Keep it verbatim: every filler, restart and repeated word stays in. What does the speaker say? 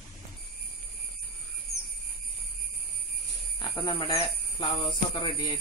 അപ്പൊ നമ്മുടെ ഫ്ലവേഴ്സൊക്കെ റെഡി.